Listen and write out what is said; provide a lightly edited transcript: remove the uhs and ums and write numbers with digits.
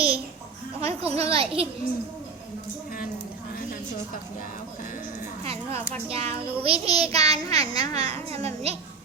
ค่อยกลุ่มเท่าไหร่ หั่นค่ะหั่นถั่วฝักยาวค่ะ หั่นถั่วฝักยาวดูวิธีการหั่นนะคะทำแบบนี้